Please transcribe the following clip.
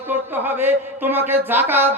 করতে হবে, তোমাকে যাকাত।